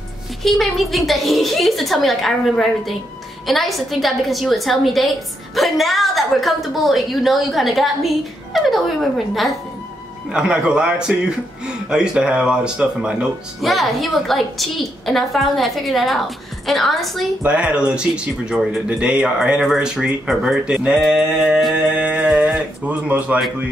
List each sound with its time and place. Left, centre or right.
0.4 s a woman's voice: centre
10.3 s speech: centre
13.6 s a woman's voice: centre
17.4 s speech: centre
21.9 s speech: centre